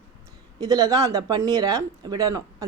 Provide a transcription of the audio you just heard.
இதில் தான் அந்த பன்னீரை விடணும்.